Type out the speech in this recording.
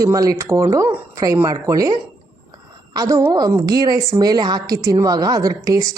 ಸಿಮ್ಮಲ್ಲಿ ಇಟ್ಕೊಂಡು ಫ್ರೈ ಮಾಡ್ಕೊಳ್ಳಿ. ಅದು ಗೀ ರೈಸ್ ಮೇಲೆ ಹಾಕಿ ತಿನ್ನುವಾಗ ಅದ್ರ ಟೇಸ್ಟ್.